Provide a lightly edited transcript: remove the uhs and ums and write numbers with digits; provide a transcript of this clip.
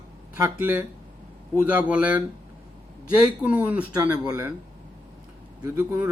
থাকলে পূজা বলেন, যে কোনো অনুষ্ঠানে বলেন, যদি কোনো।